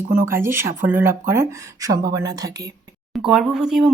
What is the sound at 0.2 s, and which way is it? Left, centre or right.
Speech, centre.